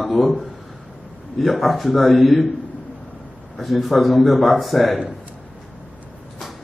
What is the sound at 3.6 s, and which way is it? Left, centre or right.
Speech, centre.